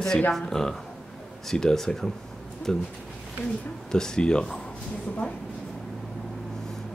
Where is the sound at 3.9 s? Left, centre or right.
Centre.